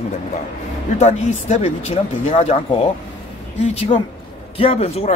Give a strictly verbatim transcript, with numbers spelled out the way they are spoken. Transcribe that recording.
됩니다. 일단 이 스텝의 위치는 변경하지 않고 이 지금 기어 변속을